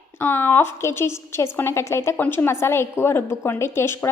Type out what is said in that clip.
Half KG చేసుకునేటట్లయితే కొంచెం మసాలా ఎక్కువ రుబ్బుకోండి, taste కూడా.